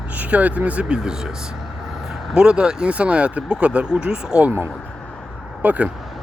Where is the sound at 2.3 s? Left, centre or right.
Centre.